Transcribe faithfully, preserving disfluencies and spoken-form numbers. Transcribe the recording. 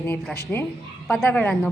ಪ್ರಶ್ನೆ, ಪದಗಳನ್ನು.